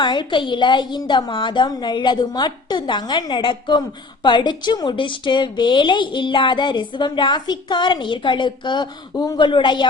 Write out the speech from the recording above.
வாழ்க்கையில இந்த மாதம் நல்லது மட்டும்தாங்க நடக்கும். படிச்சு முடிச்சுட்டு வேலை இல்லாத ரிஷபம் ராசிக்கார நேர்களுக்கு உங்களுடைய